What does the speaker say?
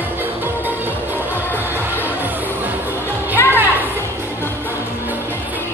Karen.